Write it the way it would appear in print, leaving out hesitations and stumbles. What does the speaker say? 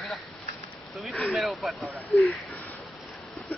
तुम ही मेरे ऊपर थोड़ा।